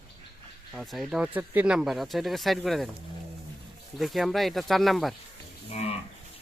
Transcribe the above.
আচ্ছা, এটা হচ্ছে 3 নাম্বার। আচ্ছা, এটাকে সাইড করে দেন, দেখি আমরা। এটা 4 নাম্বার।